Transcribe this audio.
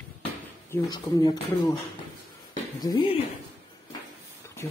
Девушка мне открыла дверь. Тут я